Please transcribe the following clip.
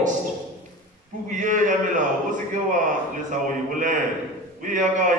Puku ye ya melao o se ke wa lesa go e bolela, o e akanye.